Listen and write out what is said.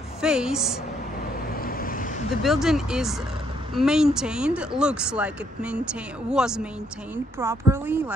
Face. The building is maintained, looks like it was maintained properly.